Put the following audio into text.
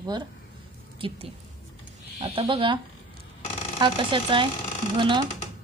बरोबर किती? आता बघा, हा कशाचा आहे? घन.